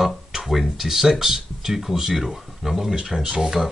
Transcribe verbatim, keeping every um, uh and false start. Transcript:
twenty-six to equal zero. Now I'm not going to try and solve that.